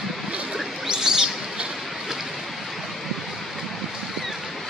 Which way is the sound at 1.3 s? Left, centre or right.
Centre.